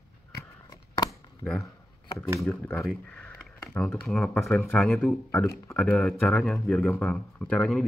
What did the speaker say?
Udah, kita tunjuk, ditarik. Nah, untuk melepas lensanya tuh ada caranya biar gampang. Caranya ini.